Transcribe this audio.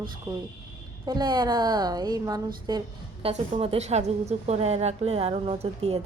কই? তাহলে এরা এই মানুষদের কাছে তোমাদের সাজুগুজু করে রাখলে আরো নজর দিয়ে।